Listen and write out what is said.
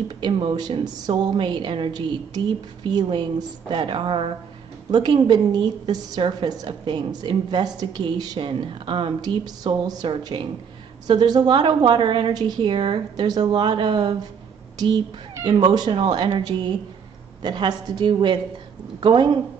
Emotions, soulmate energy, deep feelings that are looking beneath the surface of things, investigation, deep soul searching. So there's a lot of water energy here. There's a lot of deep emotional energy that has to do with going.